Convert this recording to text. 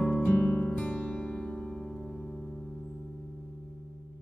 (no speech)